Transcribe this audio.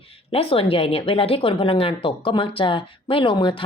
และส่วนใหญ่เนี่ยเวลาที่คนพลังงานตกก็มักจะไม่ลงมือท